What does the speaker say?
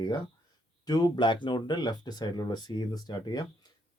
ചെയ്യുക. 2 black നോട്ടിന്റെ left സൈഡിലുള്ള C എന്ന് സ്റ്റാർട്ട് ചെയ്യാം.